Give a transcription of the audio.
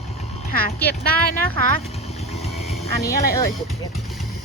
หาเก็บได้นะคะ อันนี้อะไรเอ่ย